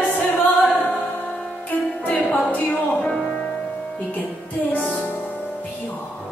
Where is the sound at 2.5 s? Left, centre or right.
Left.